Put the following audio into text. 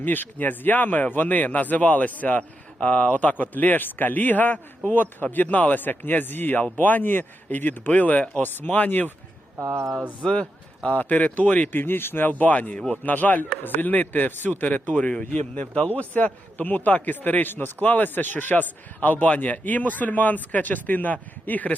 Між князями вони називалися отак от Лежська ліга. От, об'єдналися князі Албанії і відбили османів з території Північної Албанії. От, на жаль, звільнити всю територію їм не вдалося, тому так історично склалося, що зараз Албанія і мусульманська частина, і християнська.